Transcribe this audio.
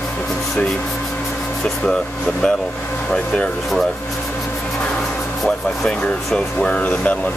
You can see just the metal right there, just where I wipe my finger, it shows where the metal.